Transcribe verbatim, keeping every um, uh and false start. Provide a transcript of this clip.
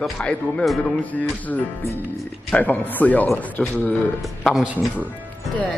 和排毒，没有一个东西是比采访次要的，就是大梦晴子。对。